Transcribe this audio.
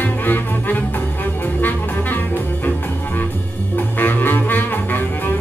(no speech)